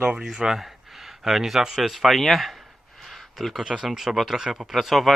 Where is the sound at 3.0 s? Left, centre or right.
Centre.